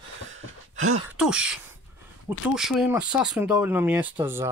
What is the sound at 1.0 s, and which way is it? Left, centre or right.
Speech, centre.